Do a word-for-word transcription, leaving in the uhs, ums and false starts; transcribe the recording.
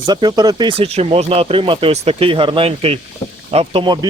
За півтори тисячі можна отримати ось такий гарненький автомобіль.